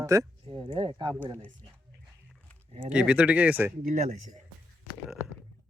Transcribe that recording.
রে কাম করে লাইছে। কি ভিতরে ঢুকে গেছে? গিলা লাইছে।